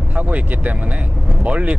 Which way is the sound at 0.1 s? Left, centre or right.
Right.